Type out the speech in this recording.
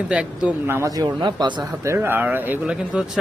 কিন্তু একদম নামাজি ওড়না 5 হাতের। আর এগুলো কিন্তু হচ্ছে।